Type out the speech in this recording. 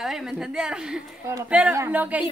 A ver, ¿me entendieron? Pero lo que